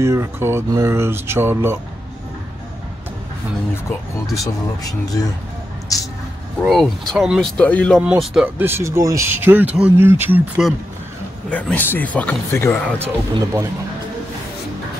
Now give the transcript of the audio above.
Record, mirrors, child lock, and then you've got all these other options here. Bro, tell Mr. Elon Musk that this is going straight on YouTube, fam. Let me see if I can figure out how to open the bonnet.